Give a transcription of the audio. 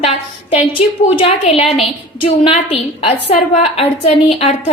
त्यांची पूजा केल्याने जीवनातील सर्व अडचणी, अर्थ.